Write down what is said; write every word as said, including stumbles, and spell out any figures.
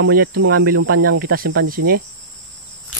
Monyet itu mengambil umpan yang kita simpan di sini.